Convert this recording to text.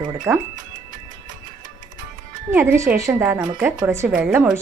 കൊടുക്കാം. ഇനി അതിന് ശേഷം നമുക്ക് കുറച്ച് വെള്ളം ഒഴിച്ച്.